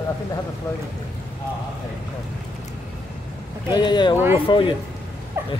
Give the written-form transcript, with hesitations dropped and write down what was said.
I think they have a floating thing. Oh, okay. Okay. Yeah. We'll follow you.